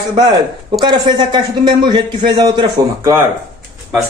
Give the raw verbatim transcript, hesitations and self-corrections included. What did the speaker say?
O cara fez a caixa do mesmo jeito que fez a outra forma, claro. Mas